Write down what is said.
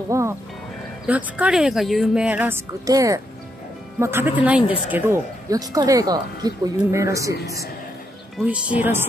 は、焼きカレーが有名らしくて、まあ食べてないんですけど、焼きカレーが結構有名らしいです。美味しいらしい。